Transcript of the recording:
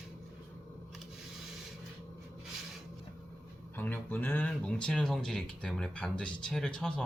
박력분은 뭉치는 성질이 있기 때문에 반드시 채를 쳐서.